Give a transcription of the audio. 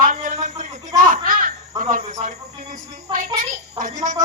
गेल्यानंतर घेते का? हा. बरं जाऊ दे, साडी कुठली नेसली? पैठणी. दागिना.